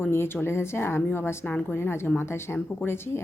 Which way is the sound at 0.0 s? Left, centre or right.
Left.